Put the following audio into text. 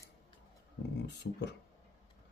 Супер.